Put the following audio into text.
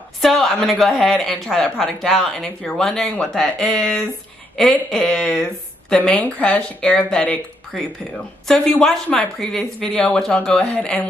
So I'm gonna go ahead and try that product out, and if you're wondering what that is, it is the Mane Crush Ayurvedic Prepoo. So if you watched my previous video, which I'll go ahead and